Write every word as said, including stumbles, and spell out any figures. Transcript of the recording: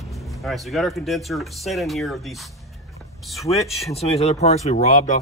All right, so we got our condenser set in here. These switch and some of these other parts we robbed off.